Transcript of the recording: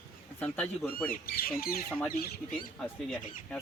संताजी घोरपडे यांची समाधी इथे असलेली आहे. या.